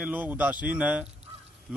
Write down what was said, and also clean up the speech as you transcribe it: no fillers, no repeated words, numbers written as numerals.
लोग उदासीन हैं।